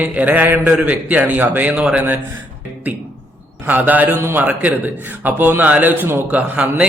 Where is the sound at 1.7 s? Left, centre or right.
Centre.